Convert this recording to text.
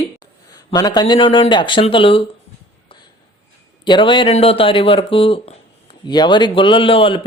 మనకు అందినటువంటి అక్షంతలు 22వ తారీఖు వరకు ఎవరి గుళ్ళల్లో వాళ్ళు.